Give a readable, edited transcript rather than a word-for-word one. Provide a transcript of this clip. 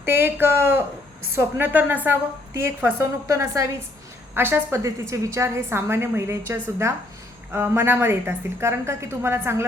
ते एक स्वप्न तर नसावं, ती एक फसवणूक तर नसावीच. अशाच पद्धतीचे विचार हे सामान्य महिलेच्यासुद्धा मनामध्ये येत असतील. कारण का की तुम्हाला चांगलं.